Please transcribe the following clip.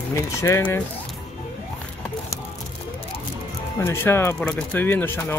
1000 yenes. Bueno, ya por lo que estoy viendo ya no